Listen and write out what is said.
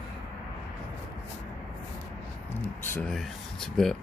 So it's about